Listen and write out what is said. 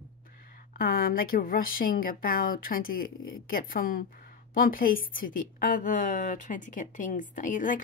Like you're rushing about, trying to get from one place to the other, trying to get things done. Like